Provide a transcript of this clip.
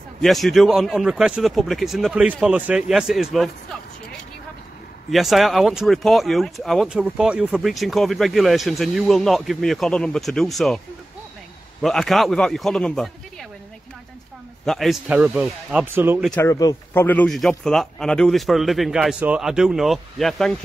Yes, you do, on request of the public. It's in the police policy. Yes, it is, love. I haven't stopped you. You haven't. Yes, I want to report you. I want to report you for breaching COVID regulations, and you will not give me your collar number to do so. You can report me. Well, I can't without your collar number. Send the video in and they can identify me. That is terrible. Absolutely terrible. Probably lose your job for that. And I do this for a living, guys, so I do know. Yeah, thank you.